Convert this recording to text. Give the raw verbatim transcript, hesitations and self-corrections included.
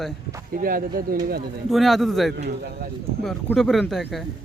ती बी आदत आहे, दोन्ही बी आदत आहे. दोन्ही आदतच आहेत. बरं, कुठेपर्यंत आहे काय?